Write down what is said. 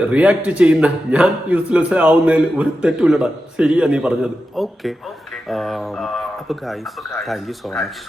React ചെയ്യുന്ന ഞാൻ useless ആവുന്നതിൽ ഒരു തെറ്റുമില്ലടാ. ശരിയാ നീ പറഞ്ഞത്. ഓക്കെ, അപ്പോൾ guys, thank you so much.